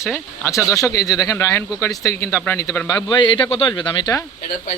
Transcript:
আচ্ছা দর্শক, এই যে দেখেন রায়হান কুকারিজ থেকে কিন্তু আপনারা নিতে পারেন। ভাই, এটা কত আসবে দাম? এটা? এটার প্রাইস।